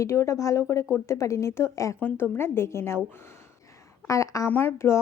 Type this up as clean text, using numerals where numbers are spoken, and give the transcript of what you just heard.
ভিডিওটা ভালো করে করতে পারিনি, তো এখন তোমরা দেখে নাও। আর আমার ব্লগ।